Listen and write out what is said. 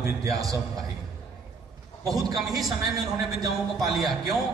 विद्या सब पाई। बहुत कम ही समय में उन्होंने विद्याओं को पा लिया। क्यों?